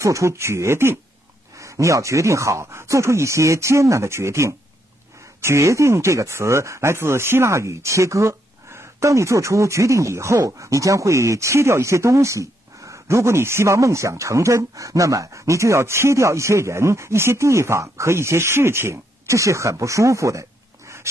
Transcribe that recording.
做出决定。你要决定好，做出一些艰难的决定。决定这个词来自希腊语切割。当你做出决定以后，你将会切掉一些东西。如果你希望梦想成真，那么你就要切掉一些人、一些地方和一些事情，这是很不舒服的。